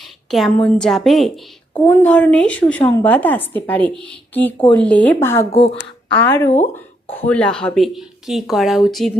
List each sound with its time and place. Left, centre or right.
0.3 s a woman's voice: centre
5.5 s speech: left
6.1 s a woman's voice: centre